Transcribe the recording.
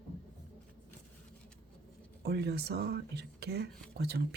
올려서 이렇게 고정핀.